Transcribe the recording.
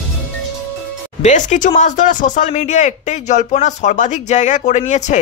বেশ কিছু মাস ধরে সোশ্যাল মিডিয়ায় একটি জল্পনা সর্বাধিক জায়গায় করে নিয়েছে।